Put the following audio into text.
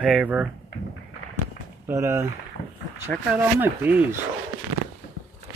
Paver. But check out all my bees.